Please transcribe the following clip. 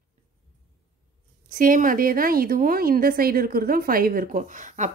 Same அதே தான் இதுவும், இந்த சைடு இருக்கிறதும் 5 இருக்கும்.